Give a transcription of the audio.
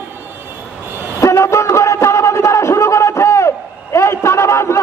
যে নতুন করে চাঁদাবাজি তারা শুরু করেছে, এই চাঁদাবাজরা।